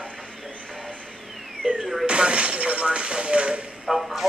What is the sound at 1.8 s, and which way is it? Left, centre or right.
Music, centre.